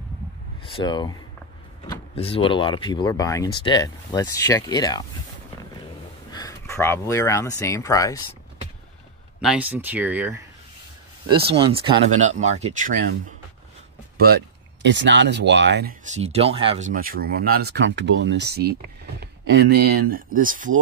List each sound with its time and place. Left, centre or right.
0.7 s speech: centre
6.3 s speech: centre
9.4 s speech: centre
11.2 s speech: centre
14.1 s speech: right